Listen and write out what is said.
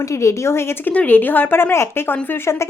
Radio হয়ে গেছে, কিন্তু রেডি হওয়ার পর আমরা একটাই কনফিউশন থাকে।